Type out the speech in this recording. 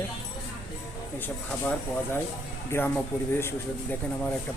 এইসব খাবার পাওয়া যায় গ্রাম্য পরিবেশ সুস্বাদু। দেখেন আমার একটা।